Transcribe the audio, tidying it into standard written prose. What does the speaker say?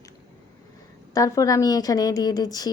তারপর আমি এখানে দিয়ে দিচ্ছি।